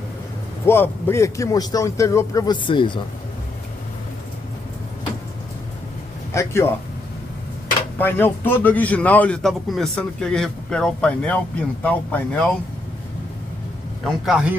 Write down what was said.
Vou abrir aqui e mostrar o interior para vocês, ó. Aqui, ó. Painel todo original, ele estava começando a querer recuperar o painel, pintar o painel. É um carrinho